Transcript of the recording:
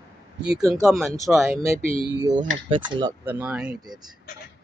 You can come and try. Maybe you'll have better luck than I did.